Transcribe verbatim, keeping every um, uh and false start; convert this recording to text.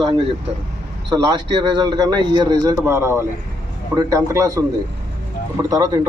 Language చెప్తారు. So last year result కన్నా ఈ ఇయర్ రిజల్ట్ బాగా రావాలి. ఇప్పుడు టెన్త్ క్లాస్ ఉంది, ఇప్పుడు తర్వాత ఇంటర్.